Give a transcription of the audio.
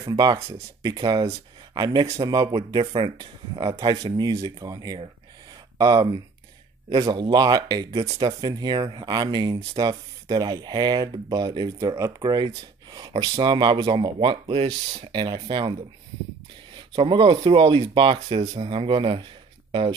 Different boxes because I mix them up with different types of music on here. There's a lot of good stuff in here. I mean, stuff that I had, but it was their upgrades, or some I was on my want list and I found them. So I'm going to go through all these boxes and I'm going to